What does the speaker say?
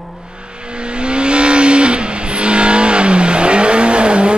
(no speech)